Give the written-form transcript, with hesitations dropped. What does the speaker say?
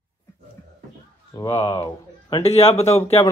वाह। आंटी जी आप बताओ क्या।